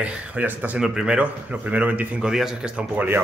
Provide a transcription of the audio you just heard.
Hoy ya está siendo el primero, los primeros 25 días es que está un poco liado.